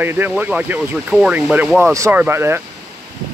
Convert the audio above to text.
It didn't look like it was recording, but it was. Sorry about that.